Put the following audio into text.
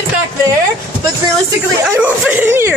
Back there, but realistically, I won't fit in here.